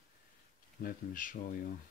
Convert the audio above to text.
Let me show you.